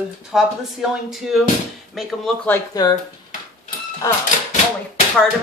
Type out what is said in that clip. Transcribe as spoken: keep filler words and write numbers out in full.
The top of the ceiling too, make them look like they're uh, only part of